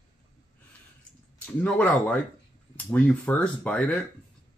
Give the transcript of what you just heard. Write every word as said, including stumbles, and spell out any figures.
You know what I like? When you first bite it,